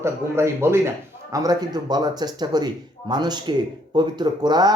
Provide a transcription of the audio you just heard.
গুমরাহি বলি না। আমরা কিন্তু বলার চেষ্টা করি মানুষকে পবিত্র কোরআন।